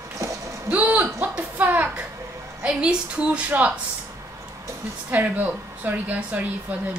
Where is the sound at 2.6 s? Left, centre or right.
Centre.